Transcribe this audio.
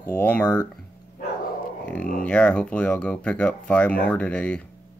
Walmart. And yeah, hopefully I'll go pick up 5 more today.